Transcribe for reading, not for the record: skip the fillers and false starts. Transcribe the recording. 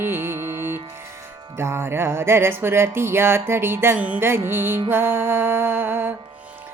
ದಾರಾದರ ಸ್ಫುರತಿಯ ತಡಿದಂಗ ನೀವಾ.